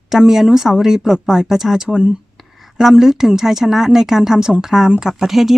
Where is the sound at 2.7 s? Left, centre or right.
Centre.